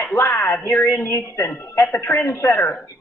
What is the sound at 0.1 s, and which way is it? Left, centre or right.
A woman's voice, left.